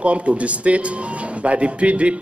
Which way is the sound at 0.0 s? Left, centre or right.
Right.